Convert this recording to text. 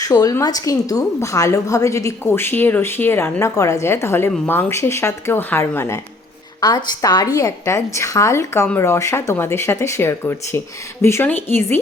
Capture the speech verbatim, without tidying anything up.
শোল মাছ কিন্তু ভালোভাবে যদি কষিয়ে রসিয়ে রান্না করা যায়, তাহলে মাংসের স্বাদকেও হার মানায়। আজ তারই একটা ঝাল কাম রসা তোমাদের সাথে শেয়ার করছি। ভীষণই ইজি।